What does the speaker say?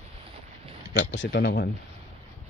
Tapos ito naman.